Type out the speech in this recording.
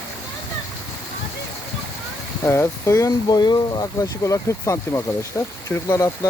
Evet, suyun boyu yaklaşık olarak 40 santim arkadaşlar. Çocuklar atlar.